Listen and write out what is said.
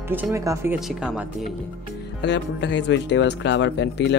Kitchen में काफ़ी अच्छी काम आती है ये। अगला प्रोडक्ट है इस vegetable scrubber and peeler.